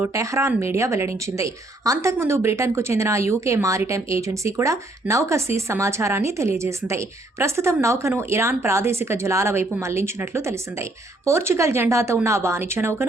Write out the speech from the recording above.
Tehran media వెల్లడించింది. అంతకుముందు బ్రిటన్కు చెందిన UK maritime agency కూడా నౌక సీజ్ సమాచారాన్ని తెలియజేసింది. ప్రస్తుతం నౌకను ఇరాన్ ప్రాదేశిక జలాల వైపు మళ్లించినట్లు తెలిసింది. పోర్చుగల్ జెండాతో ఉన్న వాణిజ్య నౌకను